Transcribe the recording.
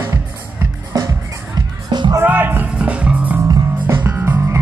All right.